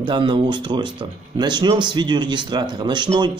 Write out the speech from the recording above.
данного устройства. Начнем с видеорегистратора. Ночной.